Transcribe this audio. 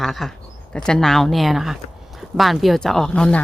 ค่ะ ก็จะหนาวแน่นะคะ บ้านเปรี้ยวจะออกหนาวๆ